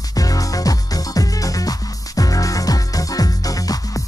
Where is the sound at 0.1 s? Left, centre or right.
Left.